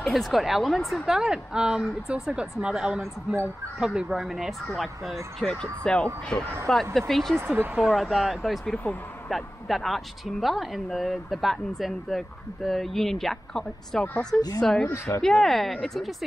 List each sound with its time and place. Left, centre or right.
0.0 s speech: centre
1.0 s speech: centre
6.7 s speech: centre
7.3 s speech: right
7.9 s speech: centre
14.9 s speech: left
15.2 s speech: centre